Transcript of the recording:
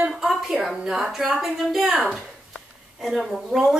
Them up here. I'm not dropping them down. And I'm rolling.